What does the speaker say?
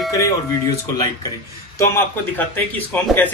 करें और वीडियोस को लाइक करें। तो हम आपको दिखाते हैं कि इसको हम कैसे।